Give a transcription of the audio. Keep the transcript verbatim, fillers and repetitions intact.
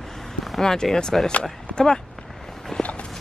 Come on, Jane, let's go this way. Come on.